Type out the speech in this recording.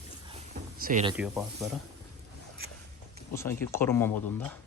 Seyrediyor bazıları. Bu sanki koruma modunda.